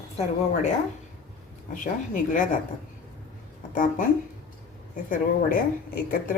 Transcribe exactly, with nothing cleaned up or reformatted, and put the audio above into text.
सर्व वड्या अशा निघल्या जातात. आता आपण या सर्व वड्या एकत्र.